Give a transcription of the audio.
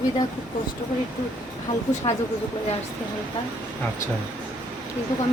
খুব কষ্ট করে একটু হালকা সাজুগুজু করে আসছে হালকা। আচ্ছা। কিন্তু আমি।